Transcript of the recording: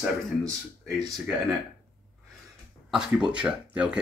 Everything's easy to get in it. Ask your butcher, they'll get